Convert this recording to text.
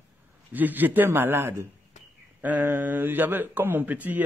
J'étais malade. J'avais, comme mon petit.